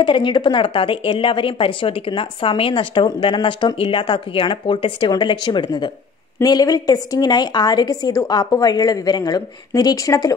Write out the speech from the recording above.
തെരഞ്ഞെടുപ്പ് നടത്താതെ എല്ലാവരെയും പരിശോധിക്കുന്ന സമയനഷ്ടവും ധനനഷ്ടവും ഇല്ലാതാക്കുകയാണ് പൂൾ ടെസ്റ്റ് കൊണ്ട് ലക്ഷ്യമിടുന്നത്. നിലവിൽ ടെസ്റ്റിംഗിനായി ആരോഗ്യ സേതു ആപ്പ് വഴിയുള്ള വിവരങ്ങളും നിരീക്ഷണത്തിൽ.